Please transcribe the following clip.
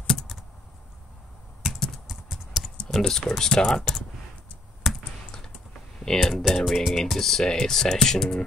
underscore start, and then we are going to say session.